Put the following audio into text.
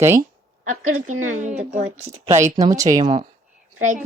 అక్కడికి నా ఎందుకు వచ్చి ప్రయత్నము చేయుము. ప్రయత్నం.